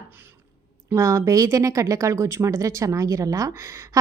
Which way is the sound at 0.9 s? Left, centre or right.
Right.